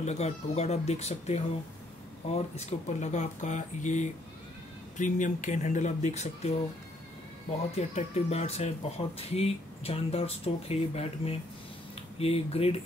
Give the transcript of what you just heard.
लगा to guard आप देख सकते हो, और इसके ऊपर लगा आपका ये premium can handle आप देख सकते हो। बहुत ही अट्रैक्टिव बैट्स है, बहुत ही जानदार स्ट्रोक है ये बैट में। ये ग्रेड।